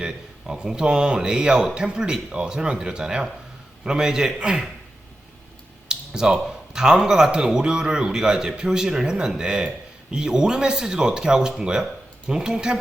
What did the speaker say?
공통 레이아웃 template 설명드렸잖아요. 그러면 이제 그래서 다음과 같은 오류를 우리가 이제 표시를 했는데 이 오류 메시지도 어떻게 하고 싶은 거예요? 공통.